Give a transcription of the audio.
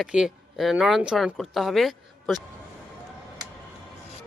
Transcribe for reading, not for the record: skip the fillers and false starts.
নড়ান চড়ান করতে হবে।